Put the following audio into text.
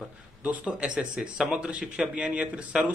दोस्तों, SSA समग्र शिक्षा अभियान या फिर सर्व